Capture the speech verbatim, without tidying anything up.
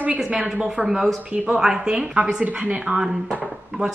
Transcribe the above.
A week is manageable for most people, I think. Obviously dependent on what's